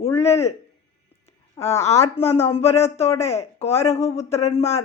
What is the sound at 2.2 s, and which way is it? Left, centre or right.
Speech, left.